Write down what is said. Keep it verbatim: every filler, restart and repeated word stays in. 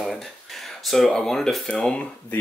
So I wanted to film the